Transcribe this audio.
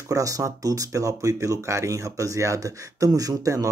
De coração a todos pelo apoio e pelo carinho, rapaziada. Tamo junto, é nóis.